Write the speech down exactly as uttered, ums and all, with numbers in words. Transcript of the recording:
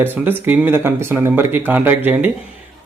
ఉంటే స్క్రీన్ మీద కనిపిస్తున్న నెంబర్కి కాంటాక్ట్ చేయండి.